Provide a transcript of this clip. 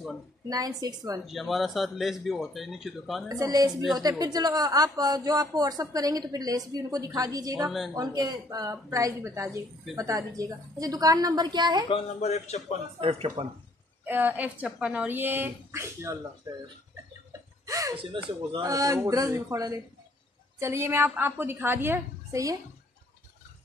961। जी, हमारा साथ लेस भी होता है, नीचे दुकान है। अच्छा, लेस भी होता है। फिर चलो आप जो आपको व्हाट्सअप करेंगे तो फिर लेस भी उनको दिखा दीजिएगा, उनके प्राइस भी बता दीजिएगा। अच्छा, दुकान नंबर क्या है? दुकान number F56। F56। F56। और ये चलिए मैं आपको दिखा दिया, सही है।